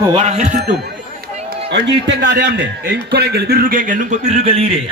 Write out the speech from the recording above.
Wara hertir ɗum. On jii tengade am nde e korel ngel ɓirrugel ngel, ɗum ko ɓirrugel wiire.